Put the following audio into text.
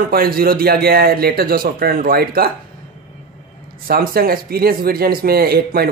1.0 दिया गया है, लेटेस्ट जो सॉफ्टवेयर एंड्रॉइड का। Samsung experience version इसमें 8.